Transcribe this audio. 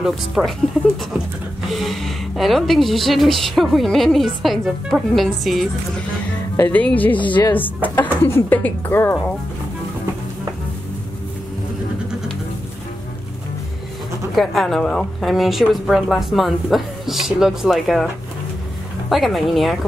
Looks pregnant. I don't think she should be showing any signs of pregnancy. I think she's just a big girl. Look at Annabelle. I mean, she was bred last month, but she looks like a maniac.